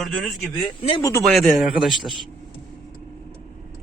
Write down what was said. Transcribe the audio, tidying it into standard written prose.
Gördüğünüz gibi ne bu Dubai'ye değer arkadaşlar.